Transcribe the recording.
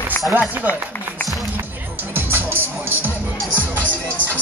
Saluda, chicos.